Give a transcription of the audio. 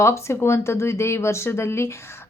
ಸಿಗುವಂಥದ್ದು ಇದೆ ಈ ವರ್ಷದಲ್ಲಿ.